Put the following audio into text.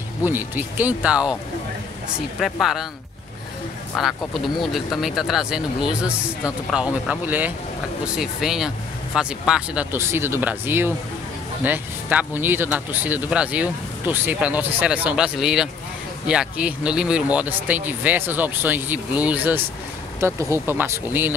Bonito. E quem tá, ó, se preparando para a Copa do Mundo, ele também tá trazendo blusas, tanto para homem e para mulher, para que você venha fazer parte da torcida do Brasil, né? Tá bonito na torcida do Brasil, torcer para a nossa seleção brasileira. E aqui no Limoeiro Modas tem diversas opções de blusas, tanto roupa masculina.